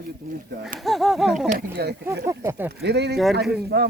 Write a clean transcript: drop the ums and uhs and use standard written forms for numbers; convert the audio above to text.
เกินครึ่ง